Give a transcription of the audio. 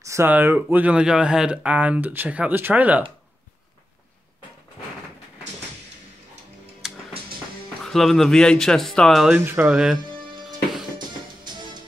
So we're going to go ahead and check out this trailer. Loving the VHS style intro here.